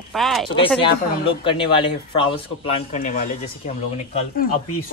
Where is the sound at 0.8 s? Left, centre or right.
Centre.